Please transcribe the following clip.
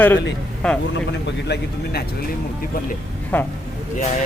पूर्णपणे बघितला की तुम्ही नॅचरली मूर्ती बनले. जे आहे.